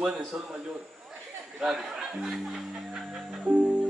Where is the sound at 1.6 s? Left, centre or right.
Centre.